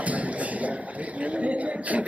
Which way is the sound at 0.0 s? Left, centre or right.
Right.